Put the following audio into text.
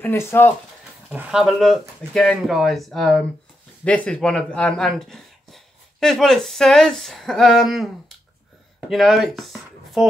Open this up and have a look again, guys. This is one of and here's what it says. You know, it's 4.